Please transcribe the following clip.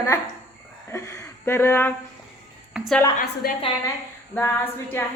ना. तर चला, असू द्या, काय नाही. स्वीटी आहे.